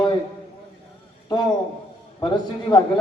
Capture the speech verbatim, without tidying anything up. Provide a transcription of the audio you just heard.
હોય તો ભરતસિંહજી વાઘેલા.